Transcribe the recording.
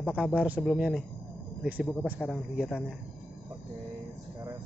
Apa kabar sebelumnya nih? Lagi sibuk apa sekarang kegiatannya? Oke, sekarang.